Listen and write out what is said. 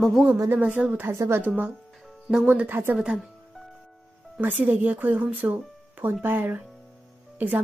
ꯃꯕꯨꯡ ꯑꯃꯅ ꯃꯆꯜꯕꯨ ꯊꯥꯖꯕ ꯑꯗꯨꯃꯛ ꯅꯪꯉꯣꯟꯗ ꯊꯥꯖꯕ ꯊꯝꯃꯤ꯫ ꯉꯁꯤꯗꯒꯤ ꯑꯩꯈꯣꯏ ꯑꯍꯨꯝꯁꯨ ꯐꯣꯟ ꯄꯥꯏꯔꯔꯣꯏ꯫ ꯑꯦꯛꯖꯥꯝ꯫